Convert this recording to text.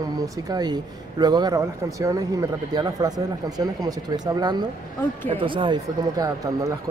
Música y luego agarraba las canciones y me repetía las frases de las canciones como si estuviese hablando. Entonces ahí fue como que adaptando las